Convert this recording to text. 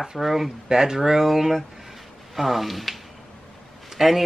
Bathroom, bedroom, any